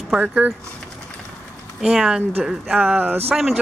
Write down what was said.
Parker. And Simon.